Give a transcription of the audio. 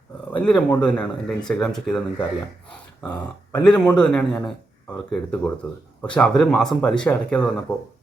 വലിയൊരു എമൗണ്ട് തന്നെയാണ്. എന്റെ ഇൻസ്റ്റാഗ്രാം ചെക്ക് ചെയ്താൽ നിങ്ങൾക്കറിയാം, വലിയൊരു എമൗണ്ട് തന്നെയാണ് ഞാൻ അവർക്ക് എടുത്തു കൊടുത്തത്. പക്ഷേ അവർ മാസം പലിശ അടയ്ക്കാതെ വന്നപ്പോൾ